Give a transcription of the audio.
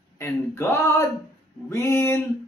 And God will